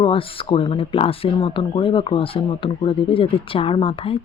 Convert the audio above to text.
Cross করে, মানে প্লাসের মতন করে বা ক্রসের মতন করে দেবে, যাতে চার মাথায়।